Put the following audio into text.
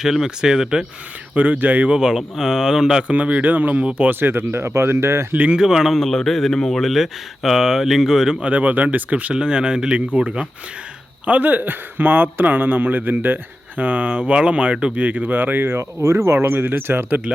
Mix ചെയ്തിട്ട് ഒരു ജൈവ വളം അതുണ്ടാക്കുന്ന വീഡിയോ നമ്മൾ മുമ്പ് പോസ്റ്റ് ചെയ്തിട്ടുണ്ട്. അപ്പോൾ അതിന്റെ ലിങ്ക് വേണമെന്നുള്ളവർ ഇതിന് മുകളിൽ ലിങ്ക് വരും. അതേപോലെ തന്നെ ഡിസ്ക്രിപ്ഷനിൽ ഞാൻ അതിന്റെ ലിങ്ക് കൊടുക്കാം. അത് മാത്രമാണ് നമ്മളിതിന്റെ വളമായിട്ട് ഉപയോഗിക്കുന്നത്. വേറെ ഒരു വളം ഇതിൽ ചേർത്തിട്ടില്ല.